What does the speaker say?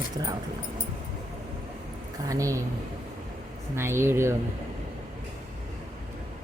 రావట్లేదు. కానీ నా వీడియో.